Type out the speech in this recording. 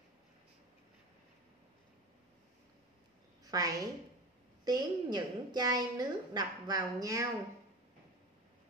Phẩy, tiếng những chai nước đập vào nhau.